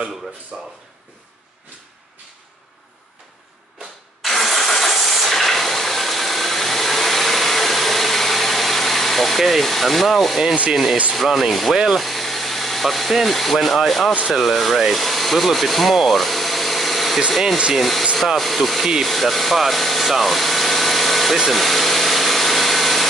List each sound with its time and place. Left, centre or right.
0.5 s rub: centre
4.2 s engine starting: centre
11.1 s speech: centre
11.7 s rub: centre
12.0 s speech: centre
19.0 s rub: centre
21.5 s engine: centre